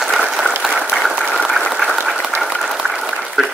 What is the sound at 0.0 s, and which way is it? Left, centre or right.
Applause, centre.